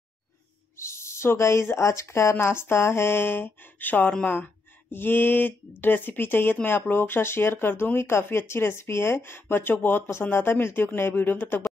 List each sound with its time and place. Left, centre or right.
0.7 s speech: left